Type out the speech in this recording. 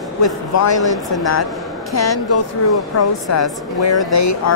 with violence and that can go through a process where they are.